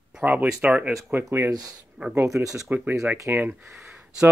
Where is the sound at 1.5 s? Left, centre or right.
Right.